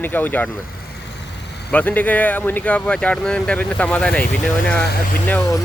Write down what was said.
മുന്നിക്കാവും ചാടുന്നത്. ബസ്സിന്റെയൊക്കെ മുന്നിക്കാ ചാടുന്നതിന്റെ പിന്നെ സമാധാനമായി. പിന്നെ ഓനെ പിന്നെ.